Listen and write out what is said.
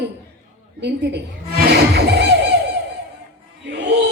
ನಿಂತಿದೆ.